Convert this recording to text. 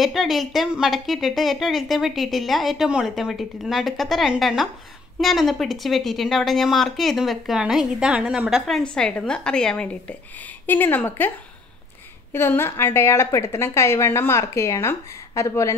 ഏറ്റവും അടിയിലത്തെ മടക്കിയിട്ടിട്ട് ഏറ്റവും അടിയിലത്തെ വെട്ടിയിട്ടില്ല, ഏറ്റവും മുകളിലത്തെ വെട്ടിയിട്ടില്ല. നടുക്കത്തെ രണ്ടെണ്ണം ഞാനൊന്ന് പിടിച്ച് വെട്ടിയിട്ടുണ്ട്. അവിടെ ഞാൻ മാർക്ക് ചെയ്തും വെക്കുകയാണ്. ഇതാണ് നമ്മുടെ ഫ്രണ്ട് സൈഡിൽ നിന്ന് അറിയാൻ വേണ്ടിയിട്ട്. ഇനി നമുക്ക് ഇതൊന്ന് അടയാളപ്പെടുത്തണം. കൈവണ്ണം മാർക്ക് ചെയ്യണം. അതുപോലെ.